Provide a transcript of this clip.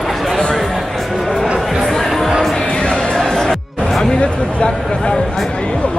I mean, that's exactly what I thought. I knew a